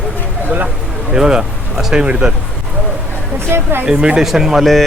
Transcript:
हे बघा, असेही मिळतात. कसे प्राइस? इमिटेशनवाले.